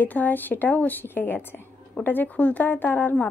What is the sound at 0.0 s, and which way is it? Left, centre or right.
A woman's voice, left.